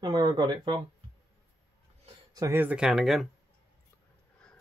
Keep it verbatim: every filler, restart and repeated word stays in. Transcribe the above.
And where I got it from. So here's the can again.